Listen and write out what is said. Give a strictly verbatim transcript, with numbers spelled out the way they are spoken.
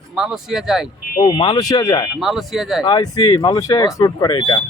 Malaysia যায়। ও, Malaysia যায়। Malaysia যায়। I C, Malaysia export করে এটা।